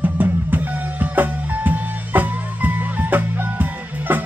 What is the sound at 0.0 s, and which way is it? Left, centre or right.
Music, right.